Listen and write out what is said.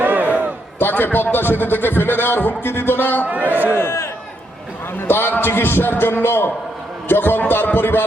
তাকে পদ্মা সেতু থেকে ফেলে দেওয়ার হুমকি দিত না। তার চিকিৎসার জন্য যখন তার পরিবার।